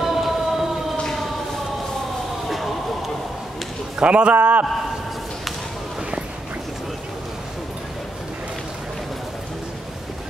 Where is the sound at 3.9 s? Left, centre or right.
Right.